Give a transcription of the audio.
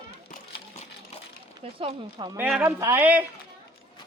ไปส่งของเขามา แม่คำใส